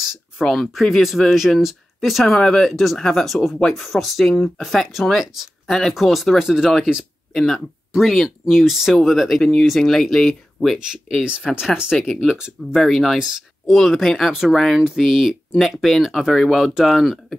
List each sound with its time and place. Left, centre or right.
0.4 s speech: centre
2.2 s speech: centre
5.7 s speech: centre
6.3 s speech: centre
7.3 s speech: centre
10.9 s speech: centre
11.3 s speech: right
12.0 s speech: centre
12.4 s speech: centre
12.8 s speech: centre